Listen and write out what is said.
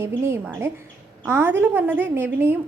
നെവിനെയുമാണ്. ആദില പറഞ്ഞത് നെവിനെയും.